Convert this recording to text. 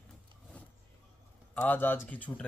आज की छूट।